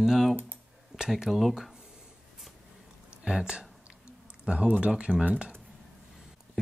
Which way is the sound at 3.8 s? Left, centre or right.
Right.